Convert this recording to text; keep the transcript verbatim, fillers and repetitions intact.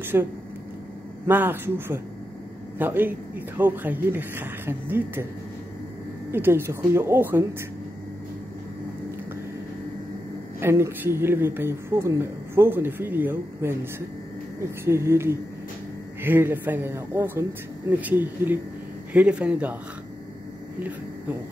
Maarshoeve. Nou, ik, ik hoop gaan jullie gaan genieten in deze goede ochtend. En ik zie jullie weer bij een volgende, volgende video wensen. Ik zie jullie hele fijne ochtend. En ik zie jullie hele fijne dag. Hele fijne ochtend.